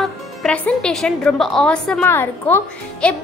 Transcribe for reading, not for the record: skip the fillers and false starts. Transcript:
Presentation ரொம்ப ஆசமாக இருக்கும்.